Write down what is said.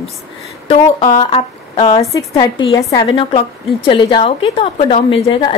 तो आप 6:30 या 7 o'clock चले जाओगे तो आपको डॉम मिल जाएगा।